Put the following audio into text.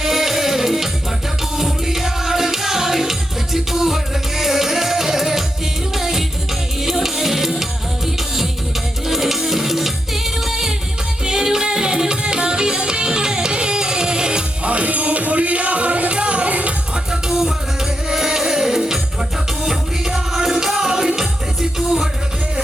വട്ടപ്പൂമുടിയാടുകാവിൽ തെച്ചിപ്പൂവഴകേ. ആടിപ്പൂമുടിയാടുകാവിൽ ആട്ടപ്പൂവഴകേ, വട്ടപ്പൂമുടിയാടുകാവിൽ തെച്ചിപ്പൂവഴകേ.